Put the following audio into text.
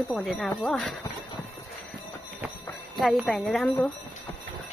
पाउँदैन अब, गाडी पायो भने राम्रो।